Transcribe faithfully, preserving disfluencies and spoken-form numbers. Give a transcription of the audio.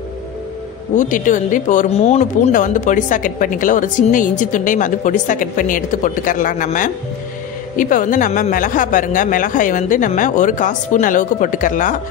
ஊற்றிட்டு வந்து இப்போ ஒரு மூணு பூண்டை வந்து பொடிசாக கட் பண்ணிக்கலாம். ஒரு சின்ன இஞ்சி துண்டையும் அது பொடிசாக கட் பண்ணி எடுத்து போட்டுக்கரலாம் நம்ம. இப்போ வந்து நம்ம மிளகா பாருங்கள், மிளகாய் வந்து நம்ம ஒரு கால் ஸ்பூன் அளவுக்கு போட்டுக்கரலாம்.